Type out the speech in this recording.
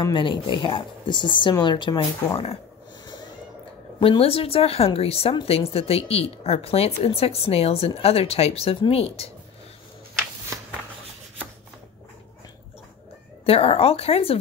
Many they have. This is similar to my iguana. When lizards are hungry, some things that they eat are plants, insects, snails, and other types of meat. There are all kinds of